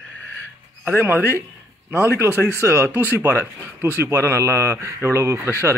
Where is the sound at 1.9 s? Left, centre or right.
Right.